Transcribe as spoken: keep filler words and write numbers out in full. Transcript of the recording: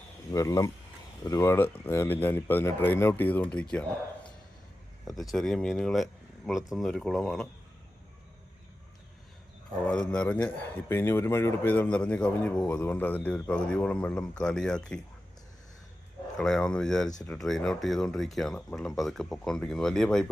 വെള്ളം ഒരുപാട് മേളിൽ ഞാനിപ്പോൾ അതിനെ ഡ്രെയിൻ ഔട്ട് ചെയ്തുകൊണ്ടിരിക്കുകയാണ്. അത് ചെറിയ മീനുകളെ വളർത്തുന്ന ഒരു കുളമാണ്. അപ്പോൾ അത് നിറഞ്ഞ് ഇപ്പം ഇനി ഒരു മഴ കൂടെ പെയ്താൽ നിറഞ്ഞ് കവിഞ്ഞ് പോകും. അതുകൊണ്ട് അതിന്റെ ഒരു പകുതിയോളം വെള്ളം കാലിയാക്കി കളയാമെന്ന് വിചാരിച്ചിട്ട് ഡ്രെയിൻ ഔട്ട് ചെയ്തുകൊണ്ടിരിക്കുകയാണ്. വെള്ളം പതുക്കെ പൊയ്ക്കൊണ്ടിരിക്കുന്നു. വലിയ പൈപ്പ്.